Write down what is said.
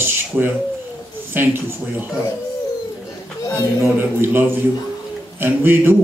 Square, thank you for your heart. And you know that we love you, and we do.